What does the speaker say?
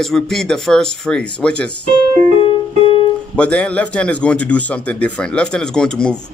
Repeat the first phrase, which is, but then left hand is going to do something different. Left hand is going to move.